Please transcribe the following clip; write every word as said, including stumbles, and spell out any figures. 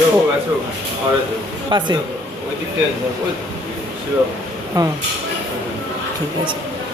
আছে ওখানে। পাশে। ওই দিকটা ওই শিব। হ্যাঁ, ঠিক আছে।